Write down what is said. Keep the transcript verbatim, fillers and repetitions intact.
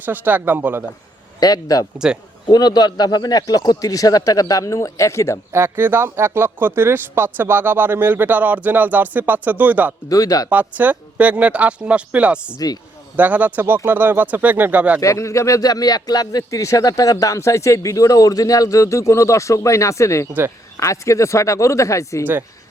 শেষটা একদম বলে দেন। একদম। জি। কোনো দরদাম হবে না, এক লক্ষ তিরিশ হাজার টাকার দাম নেবো, একই দাম। একই দাম এক লক্ষ তিরিশ। পাচ্ছে বাঘাবাড়ি মিল্ক ভিটার অরিজিনাল জার্সি, পাচ্ছে দুই দাঁত। দুই দাঁত। পাচ্ছে প্রেগনেন্ট আট মাস প্লাস। জি। দেখা যাচ্ছে বকনার দামে পাচ্ছে প্রেগনেন্ট গাবে একদম। প্রেগনেন্ট গাবে যে আমি এক লাখ যে তিরিশ হাজার টাকার দাম চাইছি, এই ভিডিওটা অরিজিনাল যেহেতু কোনো দর্শক ভাই না চেনে, জি। আজকে যে ছয়টা গরু দেখাইছি। জি।